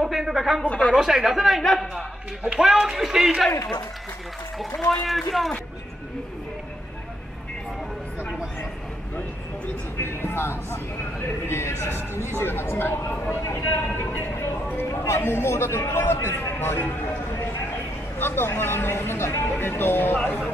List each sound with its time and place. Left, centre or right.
0.2 s a sound: centre
0.7 s speech: left
0.9 s speech: centre
2.6 s speech: centre
5.0 s speech: centre
9.9 s speech: left
11.4 s a sound: left
12.4 s a man's voice: left
18.2 s speech: left